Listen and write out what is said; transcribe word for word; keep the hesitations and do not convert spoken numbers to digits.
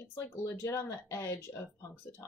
It's like legit on the edge of Punxsutawney.